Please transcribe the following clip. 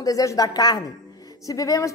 O desejo da carne. Se vivemos